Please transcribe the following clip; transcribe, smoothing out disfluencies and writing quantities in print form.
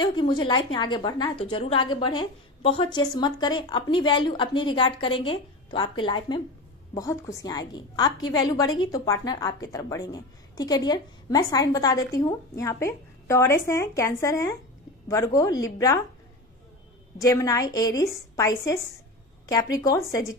हो कि मुझे लाइफ में आगे बढ़ना है तो जरूर आगे बढ़ें, बहुत चेस मत करें, अपनी वैल्यू अपनी रिगार्ड करेंगे तो आपके लाइफ में बहुत खुशियां आएगी, आपकी वैल्यू बढ़ेगी तो पार्टनर आपकी तरफ बढ़ेंगे। ठीक है डियर, मैं साइन बता देती हूँ। यहाँ पे टॉरेस है, कैंसर है, Virgo, Libra, Gemini, Aries, Pisces, Capricorn,